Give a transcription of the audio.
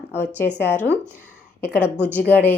వచ్చేసారు. ఇక్కడ బుజ్జిగాడు.